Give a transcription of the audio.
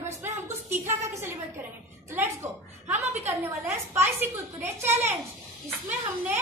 इसमें हम कुछ तीखा खा के सेलिब्रेट करेंगे। तो let's go. हम अभी करने वाले हैं स्पाइसी कुरकुरे चैलेंज। इसमें हमने